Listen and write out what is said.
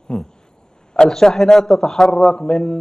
الشاحنات تتحرك من